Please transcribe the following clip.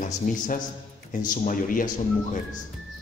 Las misas en su mayoría son mujeres.